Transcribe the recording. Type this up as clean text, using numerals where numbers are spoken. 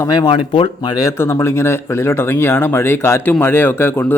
സമയമാണിപ്പോൾ. മഴയത്ത് നമ്മളിങ്ങനെ വെളിയിലോട്ട് ഇറങ്ങിയാണ്. മഴയും കാറ്റും മഴയൊക്കെ കൊണ്ട്.